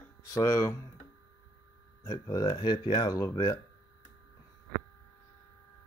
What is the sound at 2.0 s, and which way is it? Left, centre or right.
Speech, left.